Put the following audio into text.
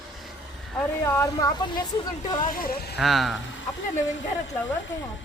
अरे यार, मग आपण लय सुजून ठेवा घरात. हा. आपल्या नवीन घरात लावू बरं का ह्या.